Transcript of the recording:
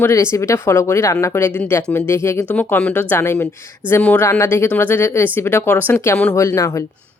মোর রেসিপিটা ফলো করি রান্না করে একদিন দেখবেন, দেখিয়ে কিন্তু মোক কমেন্টত জানাইবেন যে মোর রান্না দেখে তোমরা যে রেসিপিটা করছেন কেমন হইল না হইল।